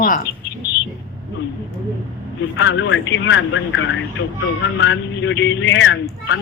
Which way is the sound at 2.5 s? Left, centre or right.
Left.